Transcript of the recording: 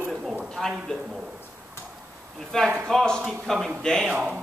Bit more, tiny bit more. And in fact, the costs keep coming down.